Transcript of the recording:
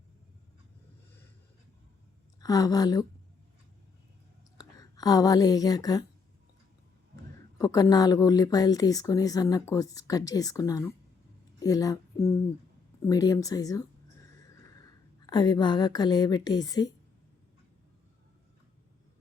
ఆవాలు వేగాక ఒక 4 ఉల్లిపాయలు తీసుకొని సన్నగా కట్ చేసుకున్నాను, ఇలా మీడియం సైజు. అవి బాగా కలియబెట్టేసి.